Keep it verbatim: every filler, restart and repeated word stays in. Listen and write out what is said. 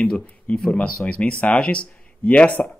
Informações, mensagens, e essa